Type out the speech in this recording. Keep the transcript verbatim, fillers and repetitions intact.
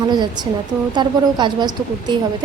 ভালো যাচ্ছে না। তো তারপরেও কাজ বাজ তো করতেই হবে।